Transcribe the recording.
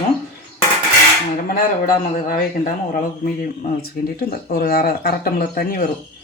ரொம்ப நேரம் விடாமல் அது ரவையை கிண்டாமல் ஓரளவுக்கு மீடியம் வச்சு கிண்டிட்டு இந்த ஒரு அரை டம்ளர் தண்ணி வரும்.